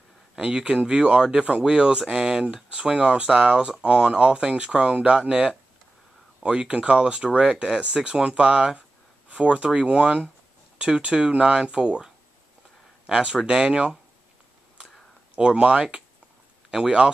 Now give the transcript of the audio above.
And you can view our different wheels and swing arm styles on allthingschrome.net, or you can call us direct at 615-431-2294. Ask for Daniel or Mike, and we